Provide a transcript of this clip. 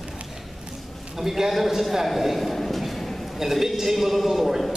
And we gather as a family in the big table of the Lord.